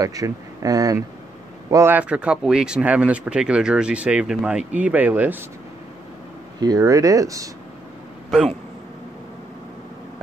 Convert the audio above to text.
Collection. And, well, after a couple weeks and having this particular jersey saved in my eBay list, here it is. Boom.